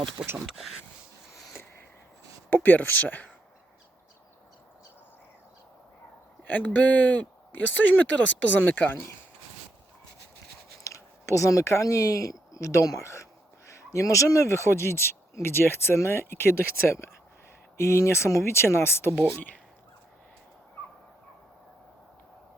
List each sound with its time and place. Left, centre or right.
0.4 s speech: centre
2.5 s speech: left
6.5 s speech: left
10.8 s speech: left